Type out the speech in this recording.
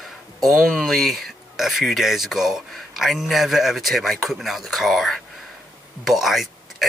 Only a few days ago, I never ever take my equipment out of the car, but I